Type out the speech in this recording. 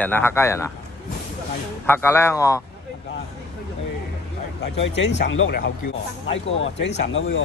人啊，客家人啊，客家咧我。係在井上落嚟後橋，來過井上嗰位。